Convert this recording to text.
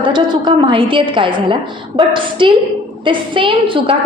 स्वतःच्या चुका माहिती आहेत काय झाल्या, बट स्टील ते सेम चुका.